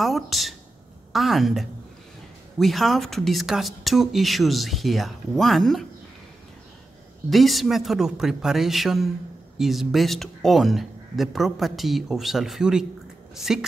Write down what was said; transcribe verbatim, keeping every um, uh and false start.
Out, and we have to discuss two issues here. One, this method of preparation is based on the property of sulfuric six.